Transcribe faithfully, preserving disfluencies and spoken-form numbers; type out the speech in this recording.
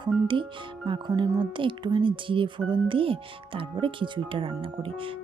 মাখন দিই, মাখনের মধ্যে একটুখানি জিরে ফোড়ন দিয়ে তারপরে খিচুড়িটা রান্না করি।